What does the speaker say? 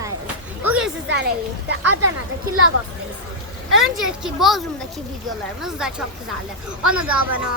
Bugün sizlerle birlikte Adana'daki Lagos'tayız. Önceki Bodrum'daki videolarımız da çok güzeldi. Ona da abone.